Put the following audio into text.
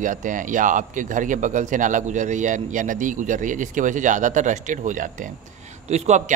जाते हैं, या आपके घर के बगल से नाला गुजर रही है या नदी गुजर रही है, जिसकी वजह से ज़्यादातर रस्टेड हो जाते हैं। तो इसको आप क्या